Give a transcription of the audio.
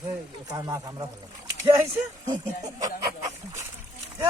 কার মাছ আমরা ফেলাম। কি হয়েছে?